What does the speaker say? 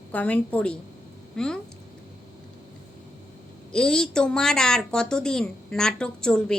Comment পড়ি। এই তোমার আর কতদিন নাটক চলবে?